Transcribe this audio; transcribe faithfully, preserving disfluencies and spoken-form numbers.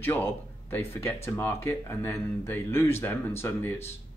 Job, they forget to mark it, and then they lose them, and suddenly it's